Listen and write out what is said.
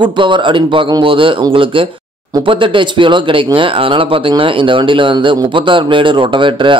Power அப்படின்னு பார்க்கும்போது உங்களுக்கு 38 HP அளவு கிடைக்குங்க. அதனால் பார்த்தீங்கன்னா இந்த வண்டியில் வந்து 36 பிளேடு ரொட்டவேட்டர்.